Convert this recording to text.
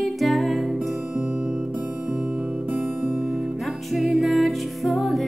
Dead. And I dream that you're falling.